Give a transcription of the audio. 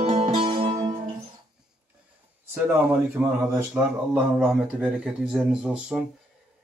Selamünaleyküm arkadaşlar. Allah'ın rahmeti, bereketi üzerinize olsun.